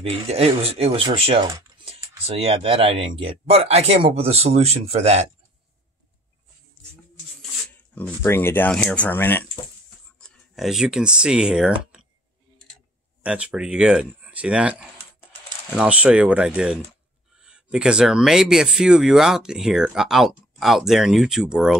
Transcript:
It was for show. So yeah, that I didn't get. But I came up with a solution for that. Let me bring you down here for a minute. As you can see here, that's pretty good. See that? And I'll show you what I did. Because there may be a few of you out there in YouTube world.